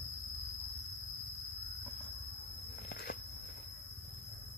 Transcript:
(no speech)